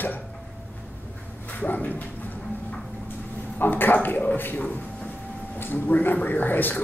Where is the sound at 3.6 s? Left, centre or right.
Left.